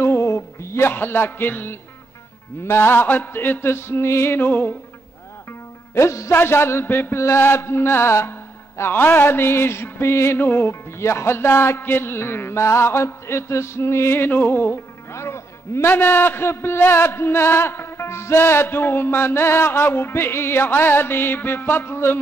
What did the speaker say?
بيحلى كل ما عتقت سنينه. الزجل ببلادنا عالي جبينه، بيحلى كل ما عتقت سنينه. مناخ بلادنا زادوا مناعة وبقي عالي بفضل.